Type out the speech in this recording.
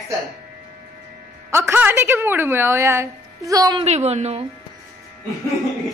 और खाने के मूड में आओ यार, ज़ॉम्बी बनो।